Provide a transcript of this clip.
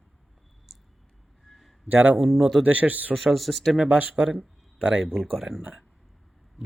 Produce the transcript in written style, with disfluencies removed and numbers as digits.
যারা উন্নত দেশের সোশ্যাল সিস্টেমে বাস করেন তারা এই ভুল করেন না।